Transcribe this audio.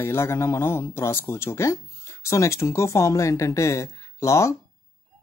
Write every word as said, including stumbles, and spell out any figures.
ఎలాగన్నా మనం రాసుకోవచ్చు. Okay, so next ఇంకో ఫార్ములా ఏంటంటే లాగ్.